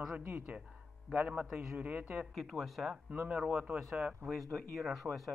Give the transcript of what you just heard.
Nužudyti. Galima tai žiūrėti kituose numeruotuose vaizdo įrašuose.